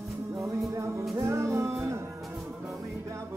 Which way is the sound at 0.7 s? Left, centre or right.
Right.